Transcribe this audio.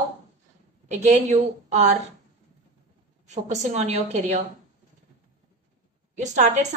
Again, you are focusing on your career. You started